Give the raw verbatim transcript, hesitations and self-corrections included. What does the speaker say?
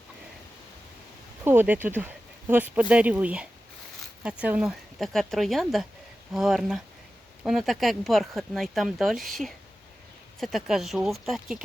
Ходить тут, господарює. А це воно така троянда гарна. Вона така, як бархатна, і там далі. Це така жовта, тільки.